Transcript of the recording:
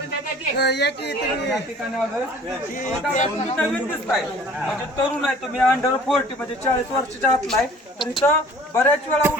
या ठिकाणी आलोय. दादा, तुम्ही नवीन दिसताय, म्हणजे तरुण आहे तुम्ही, अंडर 40 म्हणजे 40 वर्षाच्या आतला आहे. तर इथं बऱ्याच वेळा.